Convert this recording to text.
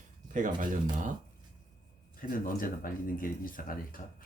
폐가 말렸나? 폐는 언제나 말리는 게 일상 아닐까?